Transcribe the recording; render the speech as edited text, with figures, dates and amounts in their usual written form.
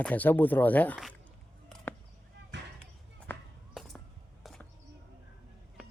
સબૂતરો છે.